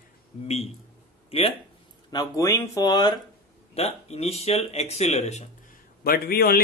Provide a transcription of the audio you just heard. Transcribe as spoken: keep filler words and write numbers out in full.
B. Clear? Now going for the initial acceleration, but we only